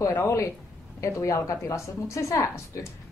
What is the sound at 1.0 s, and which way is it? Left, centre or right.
A woman's voice, left.